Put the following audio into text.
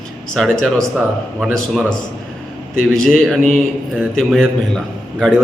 4:30 वाजता वाहण्यास सुमारास ते विजय आणि ते मयत महिला गाडीवर.